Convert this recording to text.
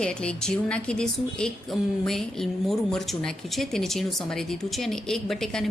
એટલે એક જીરું નાખી દઈશું. એક મેં મોરું મરચું નાખ્યું છે, તેને ઝીણું સમારી દીધું છે અને એક બટેકાને.